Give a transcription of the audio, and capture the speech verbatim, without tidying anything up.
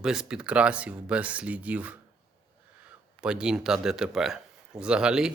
Без підкрасів, без слідів падінь та Д Т П. Взагалі.